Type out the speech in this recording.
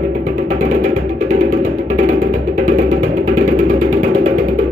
(no speech)